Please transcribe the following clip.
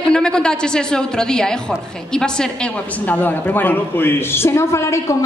Non me contaches eso outro día, Jorge? Iba a ser eu a presentadora, pero bueno. Bueno, pois. Se non falarei con.